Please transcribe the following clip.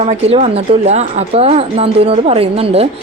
വക്കീൽ വന്നിട്ടില്ല. അപ്പോൾ നന്ദുവിനോട് പറയുന്നുണ്ട്.